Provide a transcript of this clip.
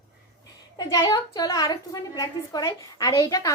তো যাই হোক, চলো আর একটুখানি প্র্যাকটিস করাই। আর এইটা।